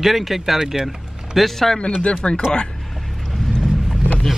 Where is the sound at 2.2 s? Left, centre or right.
Left.